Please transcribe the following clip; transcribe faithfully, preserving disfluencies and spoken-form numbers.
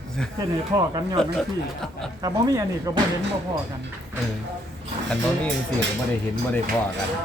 เฮ็ดให้พ้อกันย้อนจังซี่ถ้าบ่มีอันนี้ก็บ่เห็นบ่พ้อกัน เออคันบ่มีจังซี่ก็บ่ได้เห็นบ่ได้พ้อกัน